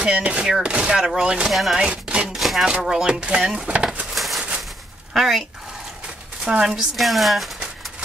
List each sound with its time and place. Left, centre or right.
0.0 s speech: centre
1.5 s speech: centre
1.8 s speech: centre
2.2 s speech: centre
3.6 s a sound: centre
4.1 s a sound: centre
5.1 s speech: centre